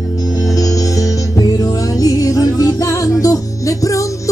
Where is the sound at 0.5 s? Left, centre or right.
Left.